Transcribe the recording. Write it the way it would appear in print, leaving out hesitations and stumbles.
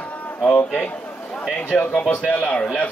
Okay. Angel Compostela, left.